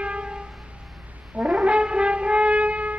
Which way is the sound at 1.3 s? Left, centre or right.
Right.